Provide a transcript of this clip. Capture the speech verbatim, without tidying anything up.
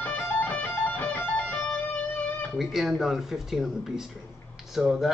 We end on fifteen on the B string. So that.